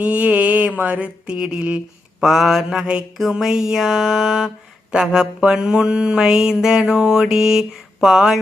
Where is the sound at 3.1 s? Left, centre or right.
Centre.